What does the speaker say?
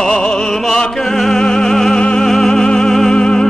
Alma kell.